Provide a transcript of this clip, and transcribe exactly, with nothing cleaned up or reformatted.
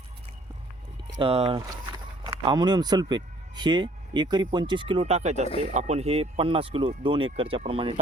Ammonium sulphate हे एकरी पंचवीस किलो टाकायचं असते. आपण हे पन्नास किलो दोन एकरच्या प्रमाणे.